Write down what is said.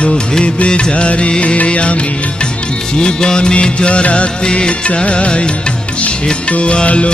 ভেবে যারে আমি জীবনে জড়াতে চাই, সে তো আলো।